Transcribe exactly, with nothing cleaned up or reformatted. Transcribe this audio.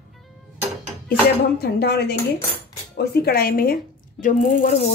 इसे अब हम ठंडा होने देंगे और इसी कढ़ाई में जो मूंग और।